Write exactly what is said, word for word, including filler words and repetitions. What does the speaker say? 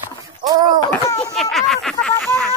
Oh.